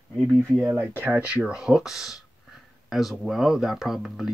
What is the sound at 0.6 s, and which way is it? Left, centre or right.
Speech, right.